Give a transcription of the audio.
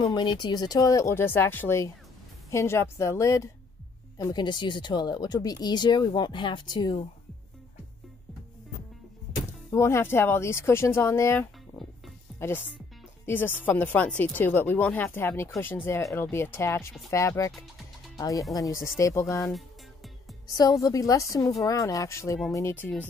When we need to use the toilet, we'll just actually hinge up the lid and we can just use the toilet, which will be easier. We won't have to have all these cushions on there. These are from the front seat too, but we won't have to have any cushions there. It'll be attached with fabric. I'm going to use a staple gun. So there'll be less to move around actually when we need to use.